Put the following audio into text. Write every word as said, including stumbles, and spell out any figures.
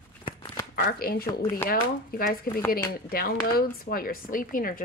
Archangel Uriel. You guys could be getting downloads while you're sleeping or just